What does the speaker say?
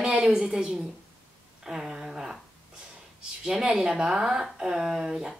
Jamais allée aux États-Unis. Voilà. Je suis jamais allée là-bas. Il n'y a